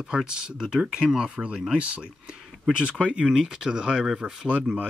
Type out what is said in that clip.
The dirt came off really nicely, which is quite unique to the High River flood mud.